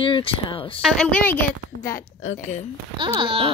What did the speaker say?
Lyric's house. I'm gonna get that. Okay. Ah.